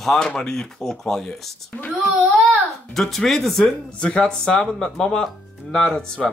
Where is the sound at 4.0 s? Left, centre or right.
Centre.